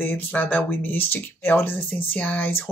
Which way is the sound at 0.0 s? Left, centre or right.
Left.